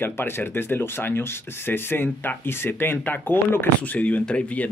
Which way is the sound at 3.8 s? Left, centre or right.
Left.